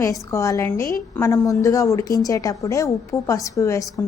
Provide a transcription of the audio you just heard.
వేసుకోవాలండి. మనం ముందుగా ఉడికించేటప్పుడే ఉప్పు పసుపు వేసుకుంటే.